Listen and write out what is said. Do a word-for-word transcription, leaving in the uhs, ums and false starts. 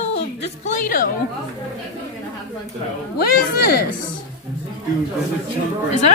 This Play-Doh. What is this? Is that